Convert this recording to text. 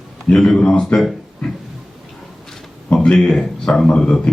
ಎಲ್ರಿಗೂ ನಮಸ್ತೆ. ಮೊದಲಿಗೆ ಸಾಲ್ಮರದ.